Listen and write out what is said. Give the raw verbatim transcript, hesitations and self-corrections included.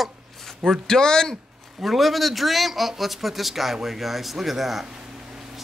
We're done. We're living the dream. Oh, let's put this guy away, guys. Look at that.